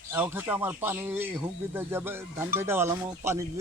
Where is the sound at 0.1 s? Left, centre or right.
Centre.